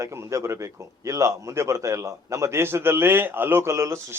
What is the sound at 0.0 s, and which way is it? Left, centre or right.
A man's voice, right.